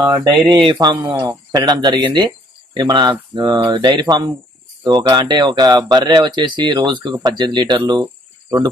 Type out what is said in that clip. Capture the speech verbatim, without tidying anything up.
Dairy farm పెట్టడం జరిగింది. ఇది మన డైరీ ఫామ్ ఒక అంటే ఒక బర్రె వచ్చేసి రోజుకు ఒక పద్దెనిమిది లీటర్లు, రెండు.